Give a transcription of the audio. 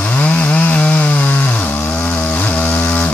(no speech)